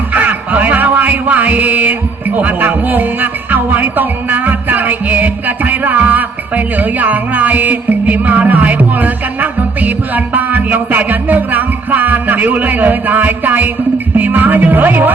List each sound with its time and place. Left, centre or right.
0.1 s music: right
14.2 s speech: right